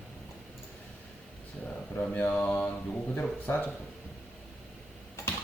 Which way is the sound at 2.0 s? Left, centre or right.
Left.